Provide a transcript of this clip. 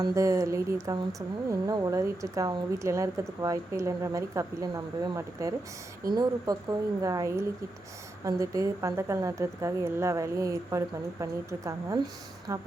அந்த லேடி இருக்காங்கன்னு சொன்னாங்க. என்ன உளறிட்டு இருக்கா, அவங்க வீட்டிலலாம் இருக்கிறதுக்கு வாய்ப்பே இல்லைன்ற மாதிரி கபிலன் நம்பவே மாட்டேங்கிறாரு. இன்னொரு பக்கம் இங்கே அயலிக்கிட்ட வந்துட்டு பந்தக்கால் நட்டுறதுக்காக எல்லா வேலையும் ஏற்பாடு பண்ணிகிட்ருக்காங்க. அப்போ.